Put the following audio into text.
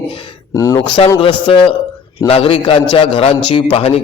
नुकसानग्रस्त नागरिकांच्या घरांची पाहणी.